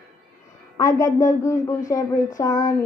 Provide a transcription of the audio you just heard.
I got those goosebumps every time.